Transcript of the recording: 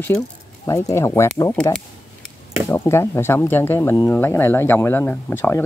Xíu, lấy cái hột quẹt đốt một cái, đốt một cái rồi xong trên cái mình lấy cái này lên vòng này lên nè, mình xỏ vô.